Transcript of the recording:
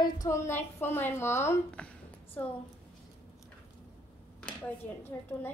Turtleneck for my mom. So, wait, turtleneck.